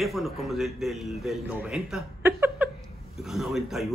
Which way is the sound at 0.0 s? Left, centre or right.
Centre.